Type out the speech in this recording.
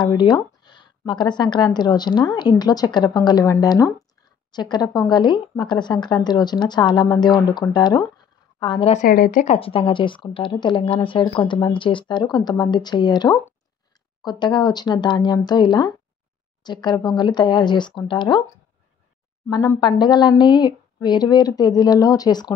Video Makar Sankranti రోజున ఇంట్లో చక్కెర పొంగలి వండాను. చక్కెర పొంగలి మకర సంక్రాంతి రోజున చాలామంది వండుకుంటారు. ఆంధ్ర సైడ్ అయితే ఖచ్చితంగా చేసుకుంటారు. తెలంగాణ సైడ్ కొంతమంది చేస్తారు, కొంతమంది చెయ్యరు. కొత్తగా వచ్చిన ధాన్యంతో ఇలా చక్కెర పొంగలి తయారు చేసుకుంటారు. మనం పండుగలన్నీ వేరు వేరు తేదీలలో చేసుకుంటాం.